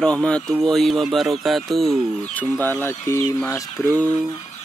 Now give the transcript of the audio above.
Warahmatullahi wabarakatuh. Jumpa lagi Mas Bro.